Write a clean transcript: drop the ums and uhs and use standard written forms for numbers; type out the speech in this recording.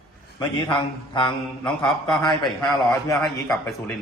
เมื่อกี้ทางน้องท็อปก็ให้ไปอีก500เพื่อให้อีกลับไปสุรินทร์